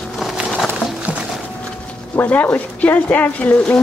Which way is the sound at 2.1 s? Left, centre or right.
Left.